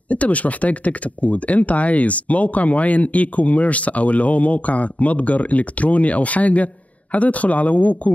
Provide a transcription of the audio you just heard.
انت مش محتاج تكتب كود، انت عايز موقع معين e-commerce أو اللي هو موقع متجر إلكتروني أو حاجة، هتدخل على.